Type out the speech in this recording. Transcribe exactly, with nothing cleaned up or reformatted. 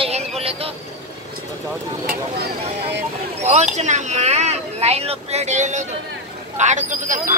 హింద్ బోలే తో పోవచ్చునమ్మా, లైన్లో ప్లేట్ వేయలేదు, కార్డు చూపిస్తాను.